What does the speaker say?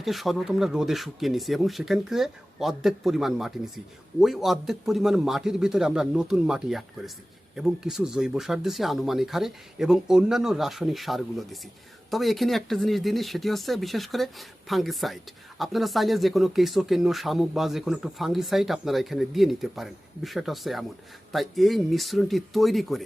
সর্বপ্রথম আমরা রোদে শুকিয়ে নিছি এবং সেখান থেকে অর্ধেক পরিমাণ মাটি নিছি। ওই অর্ধেক পরিমাণ মাটির ভিতরে আমরা নতুন মাটি অ্যাড করেছি এবং কিছু জৈব সার দিছি আনুমানিক হারে এবং অন্যান্য রাসায়নিক সারগুলো দিছি। তবে এখানে একটা জিনিস দিইনি, সেটি হচ্ছে বিশেষ করে ফাঙ্গিসাইড। আপনারা চাইলে যে কোনো কেঁচো কেন্ন শামুক বা যে কোনো একটু ফাঙ্গিসাইড আপনারা এখানে দিয়ে নিতে পারেন। বিষয়টা হচ্ছে এমন। তাই এই মিশ্রণটি তৈরি করে।